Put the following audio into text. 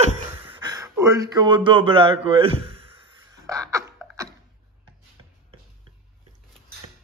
Hoje que eu vou dobrar a coisa.